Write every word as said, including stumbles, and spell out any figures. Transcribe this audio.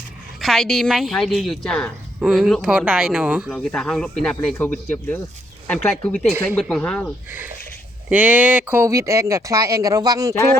ขายดีไหม ขายดีอยู่จ้า อืมพอได้เนอะ เรากีตาห้างลบปีหน้าเป็นโควิดเจ็บเด้ออันคลายโควิดเต้คลายมืดของห้าง เย้โควิดเองก็คลายเองก็ระวัง จ้า